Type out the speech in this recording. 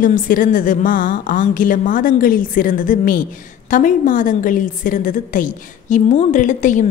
சிறந்தது மா, ஆங்கில மாதங்களில் சிறந்தது மே, தமிழ் மாதங்களில் சிறந்தது தை. இம்மூன்றெழுத்தையும்.